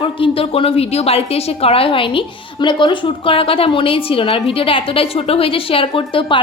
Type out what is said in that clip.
কিন্তু কোনো ভিডিও বাড়িতে এসে করাই হয়নি, মানে কোনো শ্যুট করার কথা মনেই ছিল না। আর ভিডিওটা এতটাই ছোট হয়েছে শেয়ার করতেও।